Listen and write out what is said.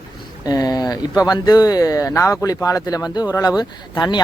இப்போ வந்து நாவற்குழி பாலத்தில் வந்து ஓரளவு தண்ணி.